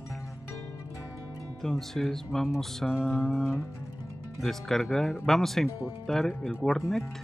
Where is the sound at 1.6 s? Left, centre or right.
Centre.